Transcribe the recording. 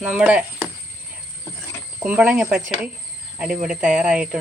നമ്മുടെ കുമ്പളങ്ങ പച്ചടി അടിപൊളി തയ്യാറായിട്ടുണ്ട്.